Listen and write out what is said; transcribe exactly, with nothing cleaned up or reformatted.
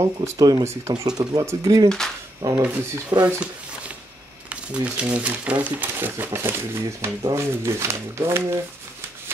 Стоимость их там что-то двадцать гривен. А у нас здесь есть прайсик. Есть у нас здесь прайсик. Сейчас я посмотрю, есть мои данные. Есть мои данные.